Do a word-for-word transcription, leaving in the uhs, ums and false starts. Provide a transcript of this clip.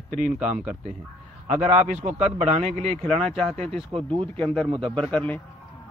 बेहतरीन काम करते हैं। अगर आप इसको कद बढ़ाने के लिए खिलाना चाहते हैं तो इसको दूध के अंदर मुदब्बर कर लें।